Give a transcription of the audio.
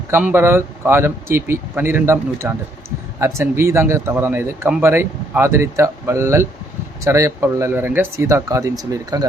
கம்பரர் காலம் கிபி 12ஆம் நூற்றாண்டு. ஆப்ஷன் பி தாங்க தவறான இது. கம்பரை ஆதரித்த வள்ளல் சடையப்ப வள்ளல் வரங்க சீதா காதின்னு சொல்லியிருக்காங்க.